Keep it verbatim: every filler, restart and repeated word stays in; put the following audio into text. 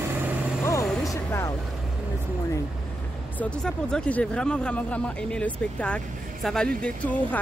Oh, this shit loud this morning. So, tout ça pour dire que j'ai vraiment, vraiment, vraiment aimé le spectacle. Ça a valu le détour.